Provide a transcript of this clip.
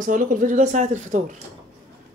بصور لكم الفيديو ده ساعة الفطار.